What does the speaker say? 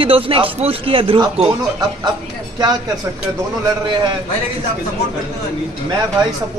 दोस्त ने एक्सपोज किया ध्रुव को। दोनों अब क्या कर सकते हैं, दोनों लड़ रहे हैं। भाई लेकिन आप सपोर्ट करते हो? मैं भाई सपोर्ट।